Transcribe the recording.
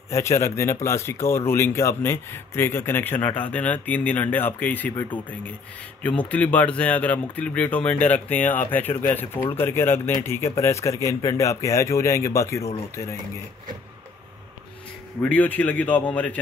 Hatcher रख देना plastic का, और रोलिंग के आपने ट्रे का कनेक्शन हटा देना है। 3 दिन अंडे आपके इसी पे टूटेंगे। जो मुख्तलिफ बर्ड्स हैं, अगर आप मुख्तलिफ डेटों में अंडे रखते हैं, आप हैचर को ऐसे फोल्ड करके रख दें, ठीक है, प्रेस करके इन पे अंडे आपके हैच हो जाएंगे, बाकी रोल होते रहेंगे। वीडियो अच्छी लगी तो आप हमारे।